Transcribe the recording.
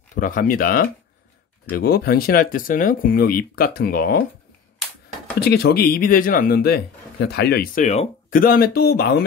돌아갑니다. 그리고 변신할 때 쓰는 공룡 입 같은 거. 솔직히 저기 입이 되진 않는데 그냥 달려 있어요. 그 다음에 또 마음에